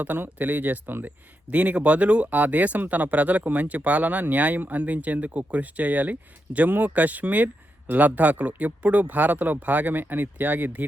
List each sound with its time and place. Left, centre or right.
0.0 s speech: right
1.5 s speech: right